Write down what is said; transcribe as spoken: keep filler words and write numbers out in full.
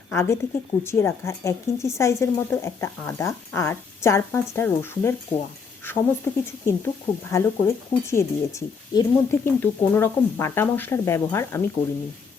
আগে থেকে কুচিয়ে রাখা এক ইঞ্চি সাইজের মতো একটা আদা আর চার পাঁচটা রসুনের কোয়া। সমস্ত কিছু কিন্তু খুব ভালো করে কুচিয়ে দিয়েছি। এর মধ্যে কিন্তু কোনো রকম বাটা মশলার ব্যবহার আমি করিনি।